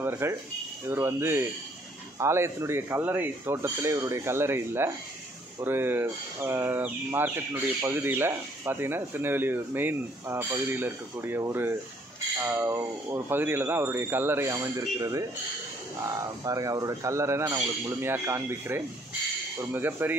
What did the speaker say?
அவர்கள் இவர் வந்து ஆலயத்தினுடைய கல்லறை தோட்டத்திலே இவருடைய கல்லறை இல்லை, ஒரு மார்க்கெட்டினுடைய பகுதியில் பார்த்தீங்கன்னா திருநெல்வேலி மெயின் பகுதியில் இருக்கக்கூடிய ஒரு பகுதியில் தான் அவருடைய கல்லறை அமைந்திருக்கிறது. பாருங்கள், அவருடைய கல்லறை தான் நான் உங்களுக்கு முழுமையாக காண்பிக்கிறேன். ஒரு மிகப்பெரிய